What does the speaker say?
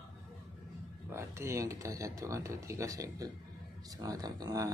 Berarti yang kita satukan itu 3 segel setengah tengah.